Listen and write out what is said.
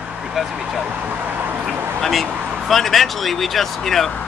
Because of each other. I mean, fundamentally, we just, you know,